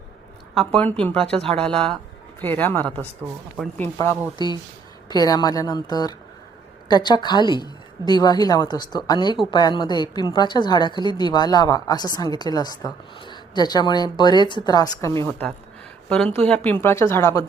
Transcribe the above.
आपण पिंपळाच्या झाडाला फेऱ्या मारत असतो. आपण पिंपळाभोवती फेऱ्या मारल्यानंतर त्याच्या खाली दिवाही लावत असतो. अनेक उपायांमध्ये पिंपळाच्या झाडाखाली दिवा लावा असं सांगितलेलं असतं, ज्याच्यामुळे बरेच त्रास कमी होतात. परंतु ह्या पिंपळाच्या झाडाबद्दल.